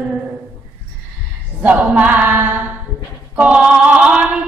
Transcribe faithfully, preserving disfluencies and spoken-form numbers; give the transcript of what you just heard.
Dẫu mà con.